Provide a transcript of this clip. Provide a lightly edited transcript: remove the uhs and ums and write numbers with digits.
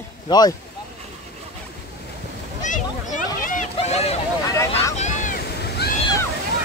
Rồi.